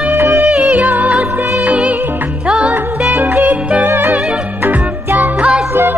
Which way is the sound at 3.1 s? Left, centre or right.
Right.